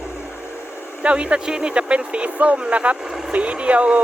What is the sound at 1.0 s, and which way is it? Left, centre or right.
Speech, right.